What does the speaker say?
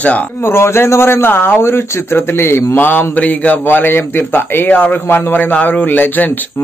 റോജ എന്ന് പറയുന്ന ആ ഒരു ചിത്രത്തിലെ മാന്ത്രിക വലയം തീർത്ത AR Rahman എന്ന് പറയുന്ന ആ ഒരു ലെജൻഡ്.